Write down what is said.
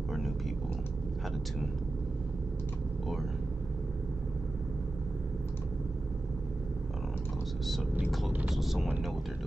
Or new people how to tune. Or I don't know, close this so be close so someone know what they're doing.